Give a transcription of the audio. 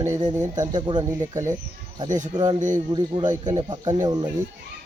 ఏదైంది కానీ తంతే కూడా నీళ్ళు ఎక్కలే. అదే శుక్రవారం దేవి గుడి కూడా ఇక్కడనే పక్కనే ఉన్నది.